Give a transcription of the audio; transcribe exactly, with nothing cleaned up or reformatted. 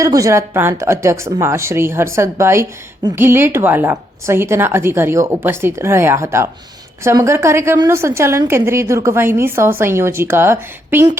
ગુજરાત પ્રાંત અધ્યક્ષ મા શ્રી હર્ષદભાઈ ગિલેટવાલા સહિતના અધિકારીઓ ઉપસ્થિત રહ્યા હતા. સમગ્ર કાર્યક્રમનું સંચાલન કેન્દ્રીય દુર્ગવાહિની સહસંયોજિકા પિંકી.